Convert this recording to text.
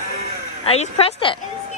I just pressed it.